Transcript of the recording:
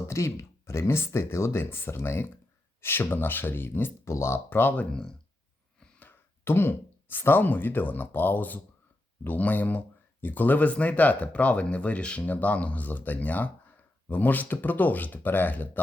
Потрібно перемістити один сірник, щоб наша рівність була правильною. Тому ставимо відео на паузу, думаємо, і коли ви знайдете правильне вирішення даного завдання, ви можете продовжити перегляд.